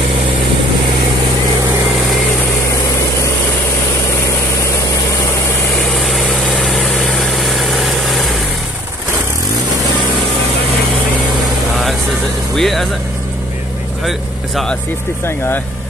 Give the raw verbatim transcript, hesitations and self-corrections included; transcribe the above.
Uh, it's, it's, it's weird, is it? How is that a safety thing, aye?